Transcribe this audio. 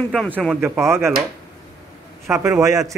সিমটমসের মধ্যে পাওয়া গেল, সাপের ভয় আছে।